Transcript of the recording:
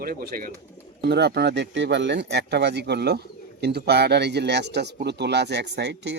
করে বসে গেল। বন্ধুরা আপনারা দেখতেই পারলেন একটা বাজি করলো, কিন্তু পায়রাটার এই যে ল্যাস টাস পুরো তোলা আছে এক সাইড, ঠিক।